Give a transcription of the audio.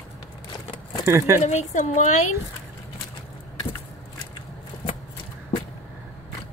You gonna make some wine?